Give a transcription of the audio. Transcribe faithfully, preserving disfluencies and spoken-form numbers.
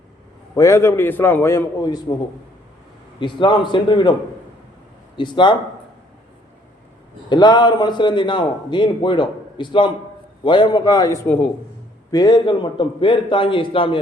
வயதபுல் இஸ்லாம் வயம் இஸ்முஹு, இஸ்லாம் சென்றுவிடும். இஸ்லாம் எல்லாரும் மனசுலேருந்து என்ன ஆகும்? தீன் போயிடும். இஸ்லாம் வயமகா இஸ்முஹு, பேர்கள் மட்டும், பேர் தாங்கி இஸ்லாமிய.